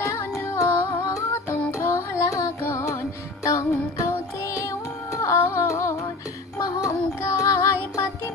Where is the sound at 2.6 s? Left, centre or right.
Left.